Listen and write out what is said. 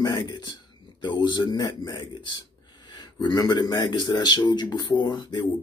Maggots. Those are net maggots. Remember the maggots that I showed you before? They were